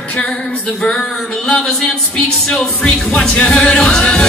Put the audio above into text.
Curves the verb, lovers and speak so freak what you heard.